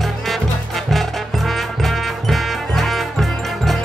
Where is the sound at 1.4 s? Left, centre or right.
Centre.